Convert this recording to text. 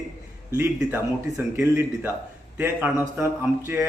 Lead दिता, मोठी संख्येन लीड दिता. ते कारणास्तव आमचे.